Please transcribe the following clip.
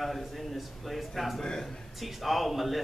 Is in this place. Pastor teached all my lessons.